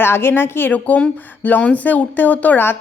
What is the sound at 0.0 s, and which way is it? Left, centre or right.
Speech, left.